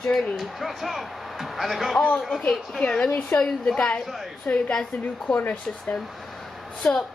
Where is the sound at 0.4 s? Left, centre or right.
Centre.